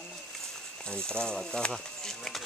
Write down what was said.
A entrar a la casa.